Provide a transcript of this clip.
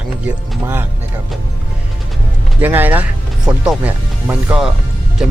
เยอะมากนะครับผม ยังไงนะ ฝนตกเนี่ยมันก็จะ